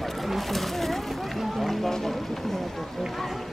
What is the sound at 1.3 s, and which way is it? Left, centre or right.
Run, centre.